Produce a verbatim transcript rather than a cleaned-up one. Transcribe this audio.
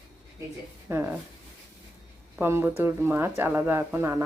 এই যে। হ্যাঁ, পম্বতুর মাছ আলাদা এখন আনা।